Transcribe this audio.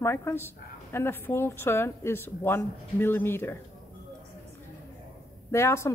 microns and a full turn is 1 millimeter. There are some